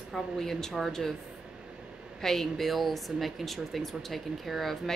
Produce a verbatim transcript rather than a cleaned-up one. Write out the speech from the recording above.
Probably in charge of paying bills and making sure things were taken care of.